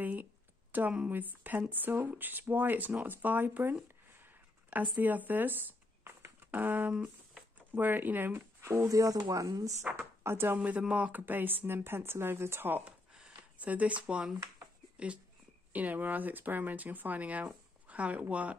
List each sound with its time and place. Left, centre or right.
0.0 s speech: right
6.2 s a sound: right
6.9 s a sound: centre
7.7 s speech: right
8.8 s speech: right
9.8 s speech: right
10.6 s speech: centre